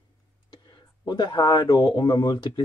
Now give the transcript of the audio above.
Och det här då, om jag multiplicerar.